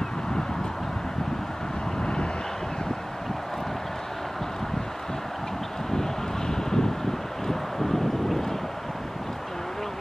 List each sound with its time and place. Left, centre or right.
5.9 s vehicle: centre
7.4 s boat: centre